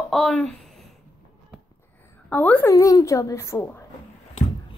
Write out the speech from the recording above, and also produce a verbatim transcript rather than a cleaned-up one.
On. I was a ninja before.